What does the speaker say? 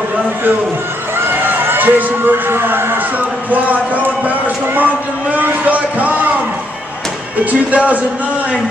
Dunfield, Jason Bergeron, Marcel Dupois, Colin Powers from MonctonMoves.com. The 2009